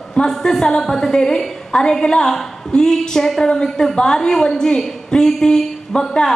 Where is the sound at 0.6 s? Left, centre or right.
Centre.